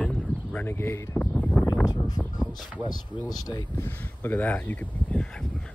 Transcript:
Renegade Realtor for Coast West Real Estate. Look at that. You could have